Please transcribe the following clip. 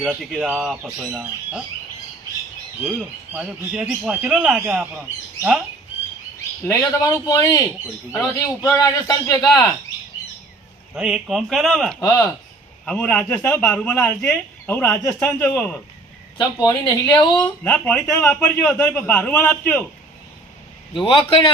ગુજરાતી કે આ ફસોયના, હા, જોયું ને? મારે ગુજરાતી પહોંચેલો લાગે આપણો, હા. લઈ લો તમારું પાણી. શું કરીશું? અને પછી ઉપર રાજસ્થાન ભેગા. ભાઈ, એક કામ કર હવે. હા. હું રાજસ્થાન ભારું મને હાલજે, હું રાજસ્થાન જવું હવે. ચમ, પાણી નહીં લેવું? ના, પાણી તમે વાપરજો, તમે પણ ભારું મને આપજો. જોવા કઈ.